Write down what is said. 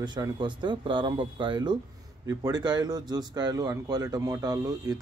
విషయానికి వస్తే ప్రారంభ కాయలు, ఈ పొడికాయలు, జ్యూస్ కాయలు, అన్క్వాలిటీ టమోటాలు ఈ.